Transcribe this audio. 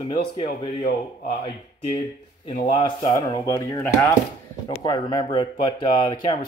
The Millscale video I did in the last, I don't know, about a year and a half. I don't quite remember it, but the camera's